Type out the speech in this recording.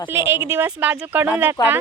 आपले एक दिवस बाजू कडून जाता.